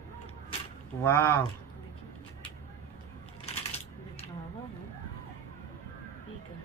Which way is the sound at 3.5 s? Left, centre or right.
Centre.